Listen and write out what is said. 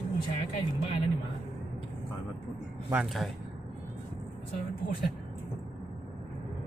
บูชาใกล้ถึงบ้านแล้วนี่มา ซอยวัดพุทธ บ้านใคร ซอยวัดพุทธอะ